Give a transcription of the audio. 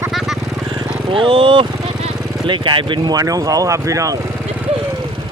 โอ้ เลยกลายเป็นมวนของเขาครับพี่น้อง